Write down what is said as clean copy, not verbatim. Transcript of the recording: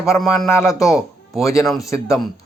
పరమాన్నాలతో భోజనం సిద్ధం.